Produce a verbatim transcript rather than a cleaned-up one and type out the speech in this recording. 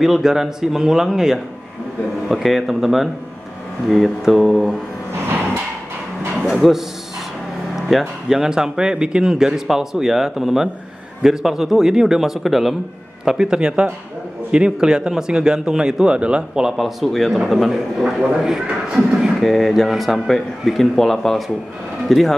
Garansi mengulangnya ya. Oke teman-teman, gitu. Bagus ya, jangan sampai bikin garis palsu ya teman-teman. Garis palsu tuh ini udah masuk ke dalam, tapi ternyata ini kelihatan masih ngegantung. Nah itu adalah pola palsu ya teman-teman. Oke, jangan sampai bikin pola palsu. Jadi harus